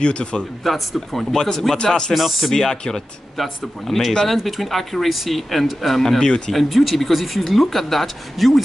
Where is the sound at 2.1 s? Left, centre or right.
Centre.